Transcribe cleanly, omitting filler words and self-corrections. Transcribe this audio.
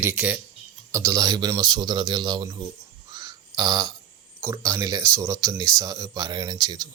ഇരിക്കെ അബ്ദുല്ലാഹിബ്നു മസ്ഊദ് റളിയല്ലാഹു അൻഹു ആ ഖുർആനിലെ സൂറത്തു നിസാ പാരായണം ചെയ്തു.